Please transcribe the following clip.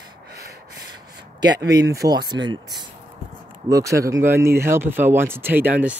Get reinforcements. Looks like I'm gonna need help if I want to take down this.